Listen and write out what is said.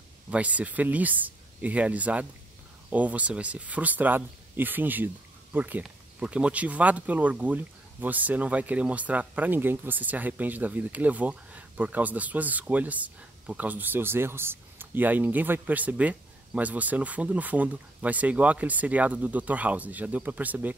Vai ser feliz e realizado, ou você vai ser frustrado e fingido. Por quê? Porque motivado pelo orgulho, você não vai querer mostrar para ninguém que você se arrepende da vida que levou por causa das suas escolhas, por causa dos seus erros, e aí ninguém vai perceber, mas você no fundo, no fundo, vai ser igual aquele seriado do Dr. House. Já deu para perceber.